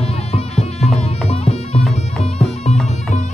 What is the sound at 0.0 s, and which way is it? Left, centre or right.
Music, left.